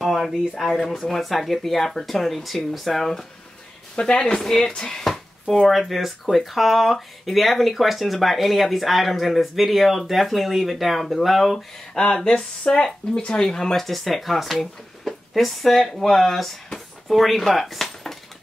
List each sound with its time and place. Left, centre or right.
0.0 s a sound: centre
0.7 s speech: centre
4.0 s speech: left
4.4 s speech: centre
5.0 s a sound: centre
5.7 s speech: centre
12.7 s speech: centre
13.8 s speech: centre
17.6 s dishes: centre